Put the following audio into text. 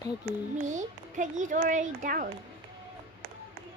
Piggy. Me? Piggy's already down.